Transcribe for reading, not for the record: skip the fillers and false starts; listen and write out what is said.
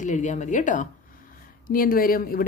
എഴുതിയാൽ മതി കേട്ടോ. ഇനി എന്ത് വരും? ഇവിടെ?